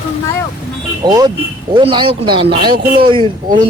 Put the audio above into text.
ও নায়ক না, নায়ক হলো ওই অরুণ।